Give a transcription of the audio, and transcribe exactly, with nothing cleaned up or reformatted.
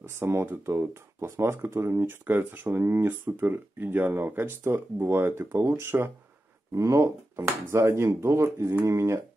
Сама вот эта вот пластмасска тоже, мне что-то кажется, что она не супер идеального качества. Бывает и получше. Но там, за один доллар, извини меня,